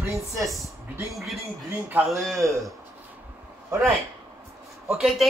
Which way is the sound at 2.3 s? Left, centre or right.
Right.